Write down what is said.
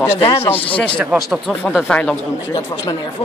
De D66 was dat toch van de Weilandroute? Dat was meneer.